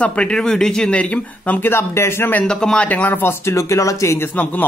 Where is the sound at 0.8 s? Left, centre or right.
Left.